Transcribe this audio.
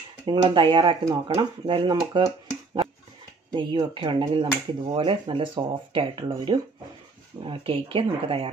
നിങ്ങളും തയ്യാറാക്കി നോക്കണം. എന്തായാലും നമുക്ക് നെയ്യുമൊക്കെ ഉണ്ടെങ്കിൽ നമുക്കിതുപോലെ നല്ല സോഫ്റ്റായിട്ടുള്ള ഒരു കേക്ക് നമുക്ക് തയ്യാറാക്കാം.